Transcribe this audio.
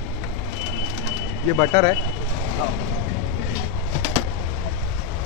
ये बटर है.